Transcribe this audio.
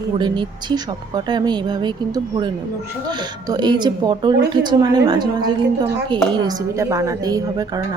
ভরে নিচ্ছি, সবকটাই আমি এভাবেই কিন্তু ভরে নেব। তো এই যে পটল উঠেছে মানে মাঝে মাঝে কিন্তু আমাকে এই রেসিপিটা বানাতেই হবে, কারণ।